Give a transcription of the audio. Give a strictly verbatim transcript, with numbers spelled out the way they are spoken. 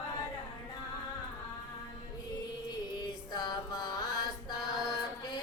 સમસ્ત.